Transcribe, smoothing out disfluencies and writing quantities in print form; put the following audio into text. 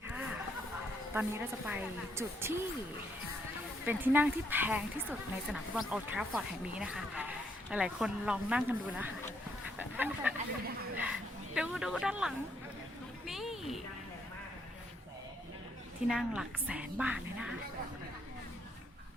ค่ะ ตอนนี้เราจะไปจุดที่ เป็นที่นั่งที่แพงที่สุดในสนามฟุตบอลโอลด์แทรฟฟอร์ดแห่งนี้นะคะ หลายๆคนลองนั่งกันดูแล้วค่ะ ดูดูด้านหลัง นี่ ที่นั่งหลักแสนบาทเลยนะคะ